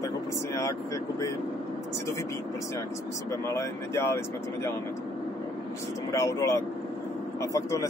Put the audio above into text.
Tak ho prostě nějak jakoby si to vybít prostě nějakým způsobem, ale nedělali jsme to, neděláme to. Že se tomu dá odolat. A fakt to.